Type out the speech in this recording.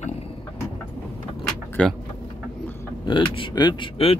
Така. Еч, еч, еч.